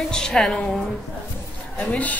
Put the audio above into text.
Channel. I wish.